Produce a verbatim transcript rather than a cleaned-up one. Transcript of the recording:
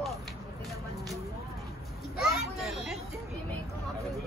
Daddy!